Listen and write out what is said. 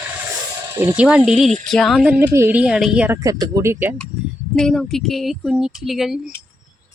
എനിക്ക് വണ്ടിയിൽ ഇരിക്കാൻ തന്നെ പേടിയാണ് ഈ ഇറക്കത്ത് കൂടിയൊക്കെ. നീ നോക്കിക്കേ കുഞ്ഞിക്കിളികൾ.